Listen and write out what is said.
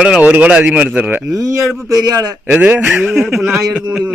நான் ஒரு கூட அதிகமாக எடுத்துடுறேன். நீ எடுப்பு பெரிய ஆளு. எது? நீ எடுப்பு, நான் எடுக்க முடியும்.